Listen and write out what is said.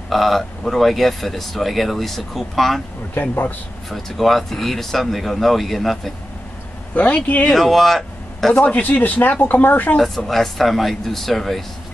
What do I get for this? Do I get at least a coupon? Or $10. For to go out to eat or something? They go, no, you get nothing. Thank you. You know what? Well, don't you see the Snapple commercial? That's the last time I do surveys.